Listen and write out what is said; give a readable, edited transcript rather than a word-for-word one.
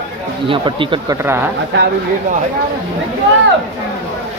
यहाँ पर ticket cut रहा है।